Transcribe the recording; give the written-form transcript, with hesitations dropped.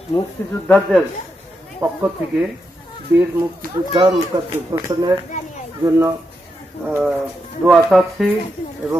মুক্তিযোদ্ধাদের পক্ষ থেকে বীর মুক্তিযোদ্ধা মোকাদ্দেস হোসেনের জন্য দোয়া চাচ্ছি এবং।